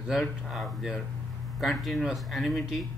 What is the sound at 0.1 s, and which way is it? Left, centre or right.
A man's voice, centre.